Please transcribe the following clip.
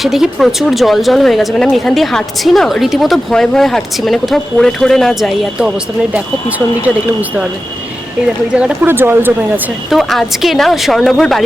সে দেখি প্রচুর জল জল হয়ে গেছে, মানে আমি এখান দিয়ে হাঁটছি না, রীতিমতো ভয়ে ভয়ে হাঁটছি, মানে কোথাও পড়ে ঠরে না যাই, এত অবস্থা। মানে দেখো পিছন দিকটা দেখলে বুঝতে পারবে, এই দেখো এই জায়গাটা পুরো জল জমে গেছে। তো আজকে না স্বর্ণভর বাড়ি।